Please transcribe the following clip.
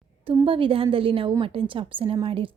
ತುಂಬ ವಿಧಾನದಲ್ಲಿ ನಾವು ಮಟನ್ ಚಾಪ್ಸನ್ನು ಮಾಡಿರ್ತೀವಿ.